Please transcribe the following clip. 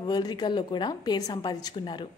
World రికార్డులో కూడా పేరు సంపాదించుకున్నారు.